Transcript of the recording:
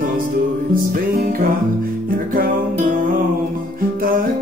Nós dois, vem cá, me acalma a alma, tá.